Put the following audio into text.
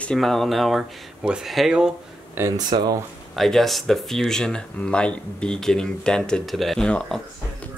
Mile an hour with hail, and so I guess the Fusion might be getting dented today. You know,